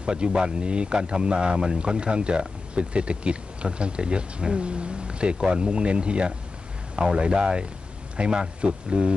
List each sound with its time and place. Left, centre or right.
0.0 s speech: right